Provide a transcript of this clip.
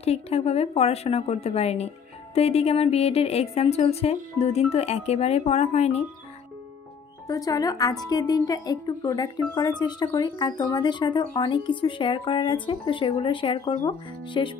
ঠিকঠাকভাবে পড়াশোনা করতে পারিনি। তো এদিকে আমার বিএডের এক্সাম চলছে, দুদিন তো একেবারে পড়া হয়নি। তো চলো আজকের দিনটা একটু প্রোডাক্টিভ করার চেষ্টা করি, আর তোমাদের সাথেও অনেক কিছু শেয়ার করার আছে, তো সেগুলো শেয়ার করব। শেষ।